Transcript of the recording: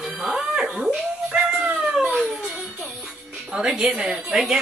Hard. Ooh, girl. Oh, they're getting it. They're getting.